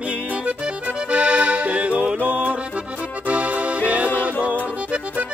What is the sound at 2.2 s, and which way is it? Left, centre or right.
Music, right.